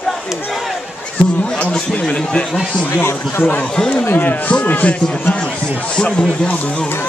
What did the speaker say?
So Knight on the carry will get less than a yard before a whole new solar system of Comets will scrambling down their own.